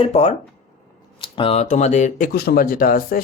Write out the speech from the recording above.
এরপর তোমাদের 21 নম্বর যেটা আছে।